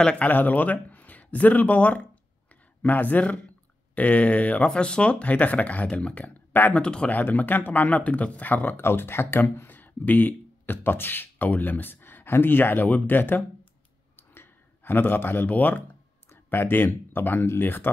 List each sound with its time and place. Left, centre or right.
0.2 s speech: left
7.1 s speech: left
14.1 s clicking: left
16.3 s speech: left